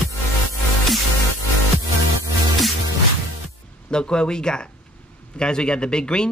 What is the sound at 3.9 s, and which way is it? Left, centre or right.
Speech, left.